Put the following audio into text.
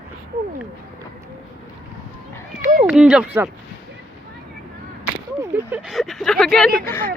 근접샷. 저게.